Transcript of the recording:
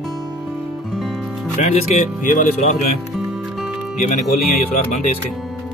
Friends, इसके ये वाले सुराख जो हैं ये मैंने खोल लिए हैं, ये सुराख बंद है इसके।